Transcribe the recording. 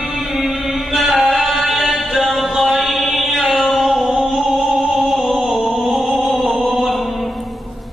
مما يتخيرون.